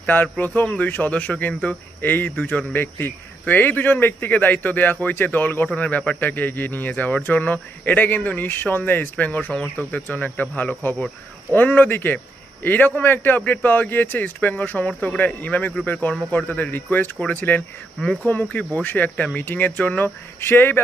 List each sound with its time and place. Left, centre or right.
0.0 s speech: left